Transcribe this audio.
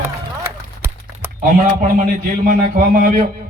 હમણાં પણ મને જેલમાં નાખવામાં આવ્યો.